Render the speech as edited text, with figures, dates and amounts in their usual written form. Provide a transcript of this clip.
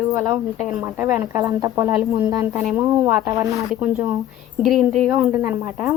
అలా ఉంటాయి అన్నమాట. వెనకాలంతా పొలాలు, ముందంతానేమో వాతావరణం అది కొంచెం గ్రీనరీగా ఉంటుందన్నమాట.